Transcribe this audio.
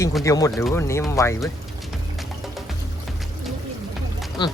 กินคนเดียวหมดเลยเว้ยวันนี้มันไวเว้ย